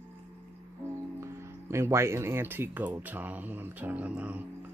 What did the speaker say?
I mean, white and antique gold tone, what I'm talking about.